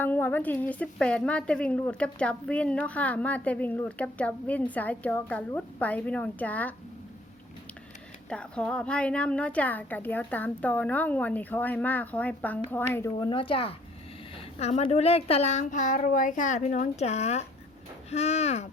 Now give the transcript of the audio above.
งวดวันที่ 28 มาแต่วิ่งรูดกับจับวินเนาะค่ะ มาแต่วิ่งรูดกับจับวินสายจอกะลุดไปพี่น้องจ้ากะขออภัยนำเนาะจ้ากะเดี๋ยวตามต่อเนาะงวดนี้ขอให้มาขอให้ปังขอให้โดนเนาะจ้ามาดูเลขตารางพารวยค่ะ พี่น้องจ๋า5